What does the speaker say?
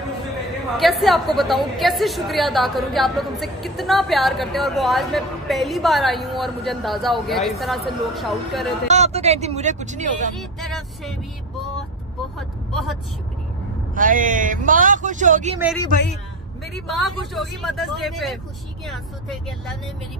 कैसे आपको बताऊं, कैसे शुक्रिया अदा करूं कि आप लोग हमसे कितना प्यार करते हैं। और वो आज मैं पहली बार आई हूं और मुझे अंदाजा हो गया जिस तरह से लोग शाउट कर रहे थे। आप तो कहती मुझे कुछ नहीं होगा। मेरी तरफ से भी बहुत बहुत बहुत शुक्रिया। हाय, माँ खुश होगी मेरी भाई, मेरी माँ खुश होगी मदर्स डे पे। खुशी के आंसू थे कि अल्लाह ने मेरी।